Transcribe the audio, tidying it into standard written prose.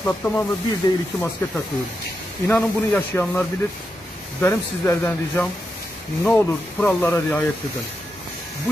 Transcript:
Atlattım ama bir değil iki maske takıyorum. İnanın bunu yaşayanlar bilir. Benim sizlerden ricam, ne olur kurallara riayet edelim. Bu